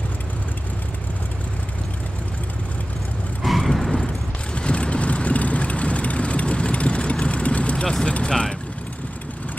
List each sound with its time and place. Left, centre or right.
3.4 s vehicle: centre
4.6 s vehicle: left